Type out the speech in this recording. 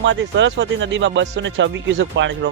માંથી સરસ્વતી નદીમાં 226 ક્યુસેક પાણી છોડવામાં.